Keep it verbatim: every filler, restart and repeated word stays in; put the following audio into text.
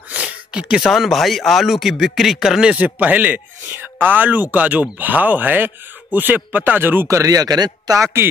कि किसान भाई आलू की बिक्री करने से पहले आलू का जो भाव है उसे पता जरूर कर लिया करें, ताकि।